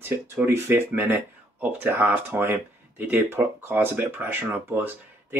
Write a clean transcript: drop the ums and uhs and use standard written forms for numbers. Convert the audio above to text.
35th minute up to half time, they did cause a bit of pressure on Buzz. They